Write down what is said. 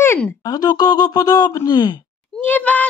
A do kogo podobny? Nieważne.